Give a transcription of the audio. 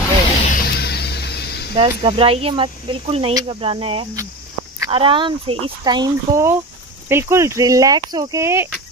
बस घबराइए मत, बिल्कुल नहीं घबराना है, आराम से इस टाइम को बिल्कुल रिलैक्स होके।